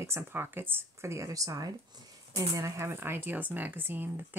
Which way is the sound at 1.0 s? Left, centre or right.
Right.